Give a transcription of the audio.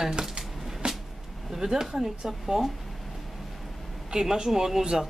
זה בדרך כלל נמצא פה. כי משהו מאוד מוזר.